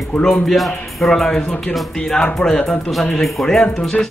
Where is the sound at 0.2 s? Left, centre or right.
Centre.